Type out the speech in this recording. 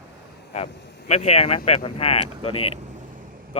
ครับ ไม่แพงนะ8,500ตัวนี้